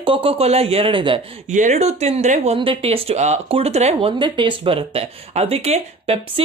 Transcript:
Coca Cola ಎರಡಿದೆ. ಎರಡು ತಿಂದರೆ ಒಂದೇ ಟೇಸ್ಟ್, ಕುಡಿದ್ರೆ ಒಂದೇ ಟೇಸ್ಟ್ ಬರುತ್ತೆ. ಅದಕ್ಕೆ ಪೆಪ್ಸಿ.